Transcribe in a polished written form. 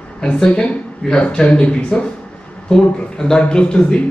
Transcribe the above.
And second, you have 10 degrees of port drift, and that drift is the